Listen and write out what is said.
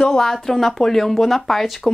Idolatram Napoleão Bonaparte como